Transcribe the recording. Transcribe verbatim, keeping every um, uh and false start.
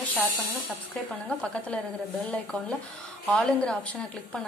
Share பண்ணுங்கள், subscribe பண்ணுங்கள். பக்கத்தில் இருக்கிற பெல் ஐக்கானில் ஆளுங்கிற ஆப்ஷனை கிளிக் பண்ண.